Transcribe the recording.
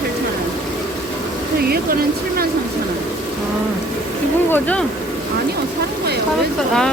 8,000원. 그 위에 거는 73,000원. 아, 죽은 거죠? 아니요, 사는 거예요. 살았어. 아.